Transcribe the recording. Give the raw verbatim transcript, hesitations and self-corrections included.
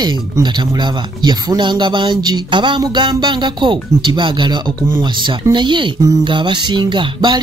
Nga tamulaba. Yafunanga bangi abaamugambangako nti baagala okumuwasa, naye ng'abasinga baali.